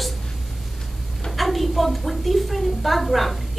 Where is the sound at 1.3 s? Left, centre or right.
Centre.